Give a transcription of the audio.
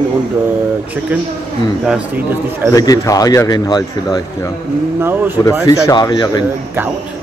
Und Chicken, dass die das nicht essen. Vegetarierin halt vielleicht, ja. Oder No, sie weiß ja, Fischarierin. Gout.